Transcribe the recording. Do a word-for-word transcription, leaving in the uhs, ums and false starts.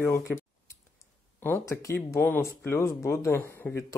От такий бонус плюс буде від.